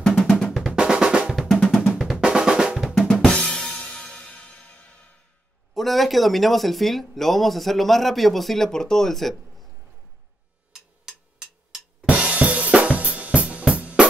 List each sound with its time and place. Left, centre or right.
0.2 s drum: centre
0.5 s drum: centre
1.5 s drum: centre
2.1 s drum: centre
2.9 s drum kit: centre
5.8 s speech: centre
10.7 s a sound: centre
12.1 s drum kit: right